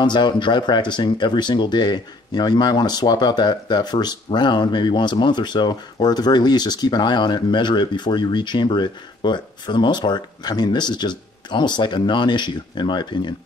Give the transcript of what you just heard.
Out and dry practicing every single day. You know, you might want to swap out that first round maybe once a month or so, or at the very least, just keep an eye on it and measure it before you rechamber it. But for the most part, I mean, this is just almost like a non-issue in my opinion.